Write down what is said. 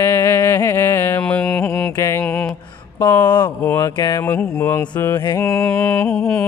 มึงเก่งป้ออัวแกมึงม่วงซื่อเฮง